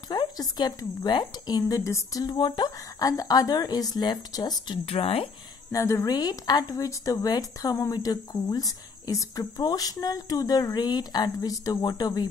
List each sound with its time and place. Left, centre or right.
0.4 s a woman's voice: left
5.0 s speech: left
5.7 s speech: left
6.0 s speech: left
7.2 s a woman's voice: left
9.4 s a woman's voice: left